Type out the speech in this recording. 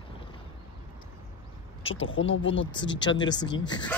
ちょっとほのぼの釣りチャンネルすぎん？